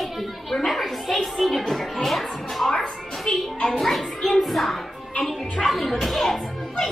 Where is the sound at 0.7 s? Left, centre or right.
Centre.